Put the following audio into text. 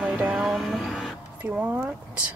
Lay down if you want.